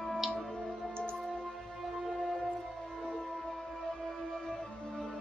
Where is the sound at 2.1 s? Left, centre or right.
Centre.